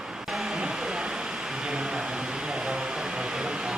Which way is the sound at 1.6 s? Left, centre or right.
Centre.